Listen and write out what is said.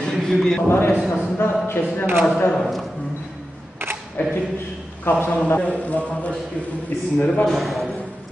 Esnasında kesilen ağaçlar var. Etüt kapsamında vatandaş istiyorsun. İsimleri var mı abi?